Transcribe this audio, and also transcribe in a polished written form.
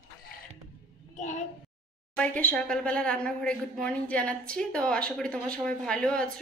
সবাইকে সকালবেলা রান্নাঘরে গুড মর্নিং জানাচ্ছি। তো আশা করি তোমরা সবাই ভালো আছো।